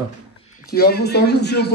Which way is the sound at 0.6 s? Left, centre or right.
Left.